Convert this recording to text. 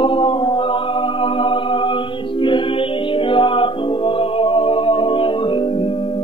Rajskiej światłości.